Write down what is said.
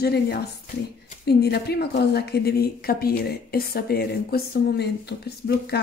Gli astri. Quindi la prima cosa che devi capire e sapere in questo momento per sbloccare.